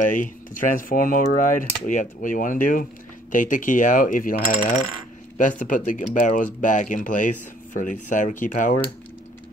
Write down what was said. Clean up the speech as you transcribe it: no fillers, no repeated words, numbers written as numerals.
To transform override, what you want to do, take the key out if you don't have it out. Best to put the barrels back in place for the cyber key power.